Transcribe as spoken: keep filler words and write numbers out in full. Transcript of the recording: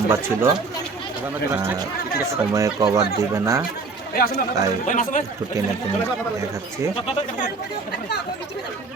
লম্বা ছিল, সময়ে কভার দিবে না, তাই একটু টেনে টেনে দেখাচ্ছি।